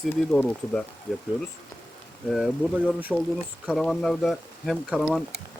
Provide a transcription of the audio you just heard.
İstediği doğrultuda yapıyoruz. Burada görmüş olduğunuz karavanlarda hem karavan